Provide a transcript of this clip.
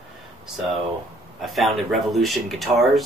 So I founded Revolution Guitars.